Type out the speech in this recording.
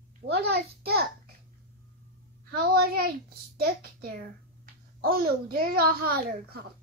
What I stuck? How was I stuck there? Oh no, there's a helicopter.